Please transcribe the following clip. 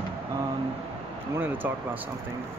I wanted to talk about something.